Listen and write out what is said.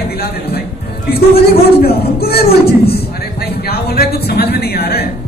दिला देना भाई। उसको खाली खोजना, हमको नहीं बोलছিস। अरे भाई, क्या बोल रहा है, कुछ समझ में नहीं आ रहा है।